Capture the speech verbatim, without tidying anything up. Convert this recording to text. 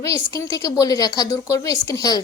Skin থেকে বলি রেখা দূর করবে, স্কিন হেলথ।